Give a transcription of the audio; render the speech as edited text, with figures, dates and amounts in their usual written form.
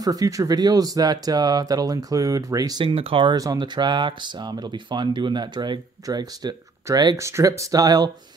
For future videos that'll include racing the cars on the tracks. It'll be fun doing that drag strip style.